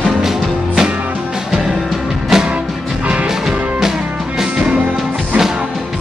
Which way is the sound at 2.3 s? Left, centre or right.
Centre.